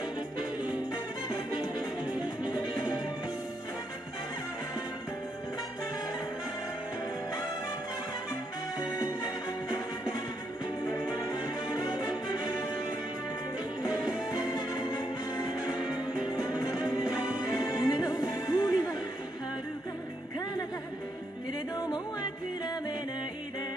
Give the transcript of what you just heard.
夢の国は遥か彼方けれども諦めないで。